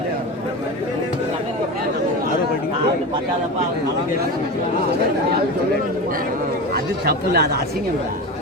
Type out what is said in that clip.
அது தப்பு இல்லை, அது அசிங்கம்.